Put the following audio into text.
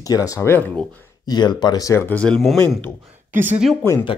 Siquiera saberlo, y al parecer desde el momento que se dio cuenta.